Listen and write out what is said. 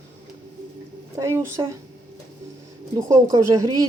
Та й усе. Духовка вже гріється.